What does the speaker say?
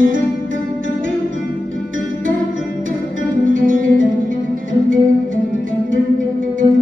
(no speech)